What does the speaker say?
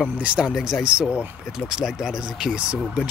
From the standings I saw, it looks like that is the case. So good.